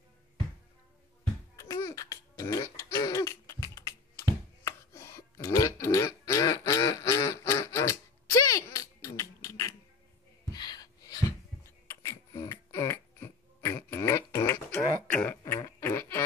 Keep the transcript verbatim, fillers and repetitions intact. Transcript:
Tick.